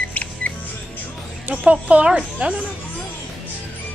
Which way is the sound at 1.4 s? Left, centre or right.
Right.